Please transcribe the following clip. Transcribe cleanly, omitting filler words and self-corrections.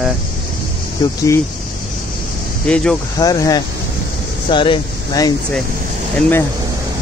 क्योंकि ये जो घर हैं सारे लाइन से, इनमें।